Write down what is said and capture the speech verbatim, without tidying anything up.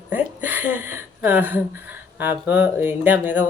അപ്പോൾ എന്റെ അമ്മയൊക്കെ.